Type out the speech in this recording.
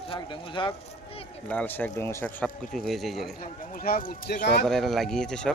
শাক, ডেমু শাক, লাল শাক, ডেমো শাক সব কিছু হয়েছে এই জায়গায়। ডেমু শাক, উচ্ছে সব এরা লাগিয়েছে সব।